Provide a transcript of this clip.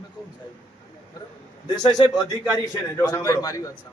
કહું સાહેબ, બરાબર? દેસાઈ સાહેબ, અધિકારી છે ને, જો સાંભળો. મારી વાત સાંભળો.